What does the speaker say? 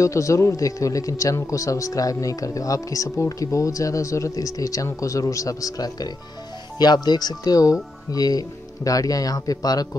तो ज़रूर देखते हो लेकिन चैनल को सब्सक्राइब नहीं करते हो। आपकी सपोर्ट की बहुत ज़्यादा ज़रूरत है, इसलिए चैनल को ज़रूर सब्सक्राइब करें। ये आप देख सकते हो, ये गाड़ियाँ यहाँ पे पार्क।